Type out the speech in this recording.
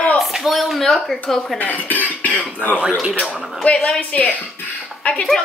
Spoiled milk or coconut? I don't like either one of those. Wait, let me see it. I can tell.